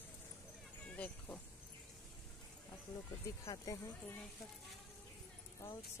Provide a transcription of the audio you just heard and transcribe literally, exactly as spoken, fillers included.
देखो आप लोग को दिखाते हैं यहाँ का बहुत।